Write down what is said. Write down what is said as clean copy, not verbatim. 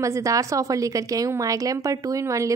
मज़ेदार सा ऑफर लेकर के आई हूँ। माईग्लैम पर 2 in 1।